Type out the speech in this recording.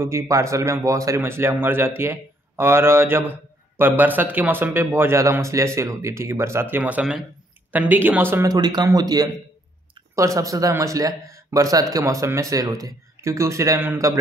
क्योंकि पार्सल में बहुत सारी मछलियाँ मर जाती है। और जब बरसात के मौसम पे बहुत ज़्यादा मछलियाँ सेल होती है, ठीक है। बरसात के मौसम में, ठंडी के मौसम में थोड़ी कम होती है, पर सबसे ज़्यादा मछलियाँ बरसात के मौसम में सेल होती है, क्योंकि उसी टाइम उनका।